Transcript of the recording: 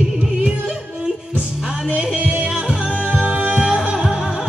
사내야.